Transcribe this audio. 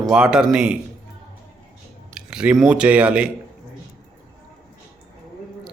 వాటర్ని రిమూవ్ చేయాలి.